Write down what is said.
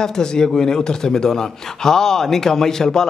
Havertz iyagu inay u tartami doonaan. Haa, ninka Michael.